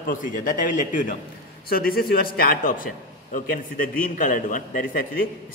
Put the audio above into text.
Procedure that I will let you know. So this is your start option. You can see the green colored one, that is actually.